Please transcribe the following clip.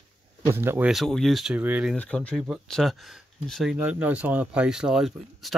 Nothing that we're sort of used to really in this country, but you see no sign of pay slides, but